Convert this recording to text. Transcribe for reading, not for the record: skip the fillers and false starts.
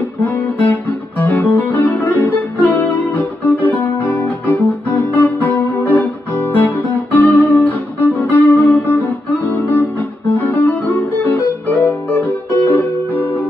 (no speech)